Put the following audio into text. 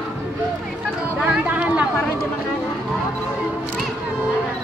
Dahan-dahan lang para hindi.